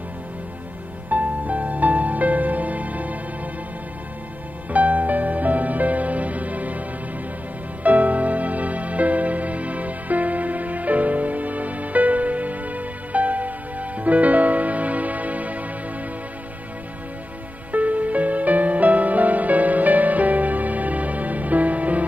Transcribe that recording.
(no speech)